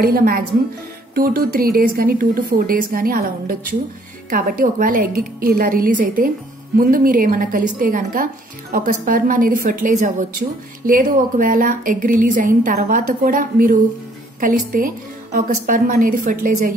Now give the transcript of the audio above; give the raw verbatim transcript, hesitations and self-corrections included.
బాడీలో maximum two to three days కానీ two to four days కానీ అలా ఉండొచ్చు. కాబట్టి ఒకవేళ ఎగ్ ఇలా రిలీజ్ అయితే ముందు మీరు ఏమన్నా కలిస్తే కనుక ఒక స్పర్మ్ అనేది ఫర్టిలైజ్ అవ్వచ్చు. లేదు ఒకవేళ ఎగ్ రిలీజ్ అయిన తర్వాత కూడా మీరు కలిస్తే ఒక స్పర్మ్ అనేది ఫర్టిలైజ్ అయ్యి.